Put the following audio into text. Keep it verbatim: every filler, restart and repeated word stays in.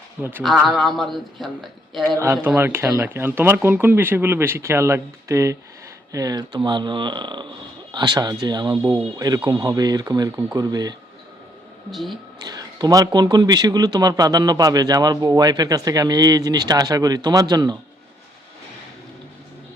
বুঝছি, বুঝছি। আর আমার যদি খেয়াল রাখে এর আর তোমার খেয়াল রাখে। আর তোমার কোন কোন বিষয়গুলো বেশি খেয়াল রাখতে এ, তোমার আহ, আশা যে আমার বউ এরকম হবে, এরকম এরকম করবে? জি। তোমার কোন কোন বিষয়গুলো তোমার প্রাধান্য পাবে যে আমার ওয়াইফের কাছ থেকে আমি এই এই জিনিসটা আশা করি তোমার জন্য?